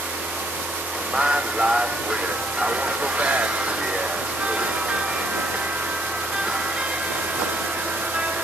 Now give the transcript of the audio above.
My life red. I want to go back to the Astros.